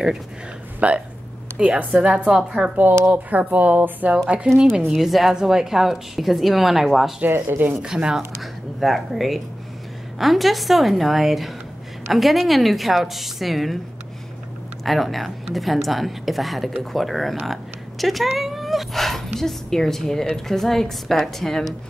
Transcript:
But yeah, so that's all purple, purple. So I couldn't even use it as a white couch because even when I washed it, it didn't come out that great. I'm just so annoyed. I'm getting a new couch soon. I don't know. It depends on if I had a good quarter or not. Cha-ching! I'm just irritated because I expect him.